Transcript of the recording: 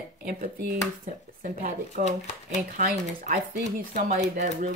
Empathy, simpatico, and kindness. I see he's somebody that really